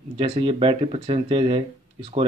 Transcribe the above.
जैसे ये battery percentage है, इसको।